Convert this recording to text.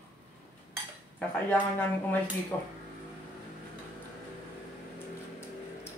Kaya kailangan namin umalis dito.